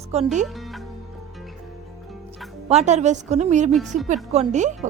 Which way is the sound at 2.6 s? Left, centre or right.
Right.